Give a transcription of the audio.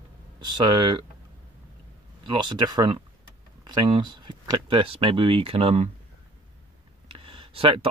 So lots of different things. If you click this, maybe we can select the